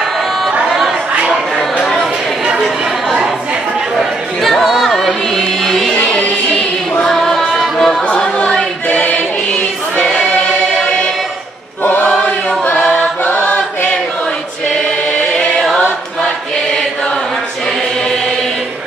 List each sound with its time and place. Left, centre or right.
0.7 s chatter: centre
1.8 s a sound: centre
4.0 s choir: centre
7.2 s music: centre
8.1 s a capella: centre
8.8 s music: left
13.2 s chant: left